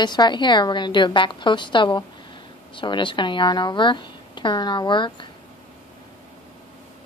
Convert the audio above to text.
This right here, we're going to do a back post double. So we're just going to yarn over, turn our work,